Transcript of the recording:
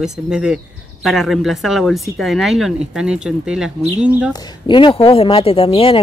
En vez de para reemplazar la bolsita de nylon, están hechos en telas muy lindos. Y unos juegos de mate también.